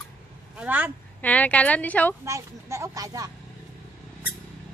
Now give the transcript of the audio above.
Cài lên. À, cài lên đi Su. Đây, đây Út cài cho.